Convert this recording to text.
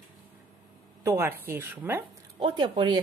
το αρχίσουμε. Ό,τι απορίες